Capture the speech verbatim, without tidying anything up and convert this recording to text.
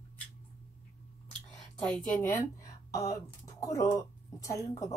자, 이제는 어, 포크로 자른 거.